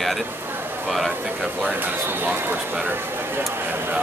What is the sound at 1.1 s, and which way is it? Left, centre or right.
Speech, right.